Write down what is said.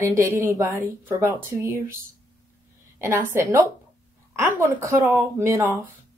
Didn't date anybody for about 2 years. And I said, nope, I'm going to cut all men off.